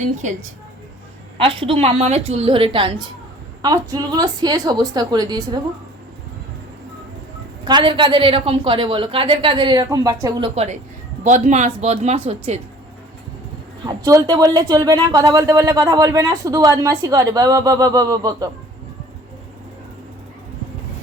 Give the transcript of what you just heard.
খেলছে আর শুধু মাম্মামের চুল ধরে টানছে। আমার চুলগুলো শেষ অবস্থা করে দিয়েছে। দেখো, কাদের কাদের এরকম করে বলো, কাদের কাদের এরকম বাচ্চাগুলো করে? বদমাস বদমাস হচ্ছে। চলতে বললে চলবে না, কথা বলতে বললে কথা বলবে না, শুধু বদমাশি করে। বাবা বাবা বাবা বাবা।